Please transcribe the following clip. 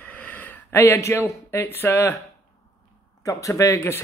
Hey Jill, it's Dr. Vegas.